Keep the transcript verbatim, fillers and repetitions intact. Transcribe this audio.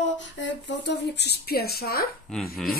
e, gwałtownie przyspiesza. Mhm.